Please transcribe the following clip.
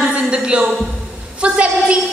In the globe. For 70.